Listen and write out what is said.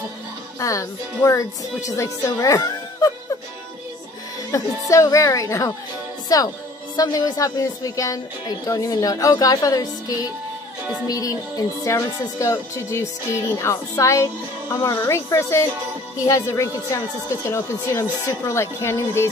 Words, which is like so rare. It's so rare right now. So something was happening this weekend. I don't even know. Oh, Godfather Skate is meeting in San Francisco to do skating outside. I'm more of a rink person. He has a rink in San Francisco. It's going to open soon. I'm super like canning the days.